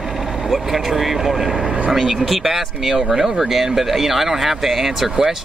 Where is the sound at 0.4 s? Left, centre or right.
Centre.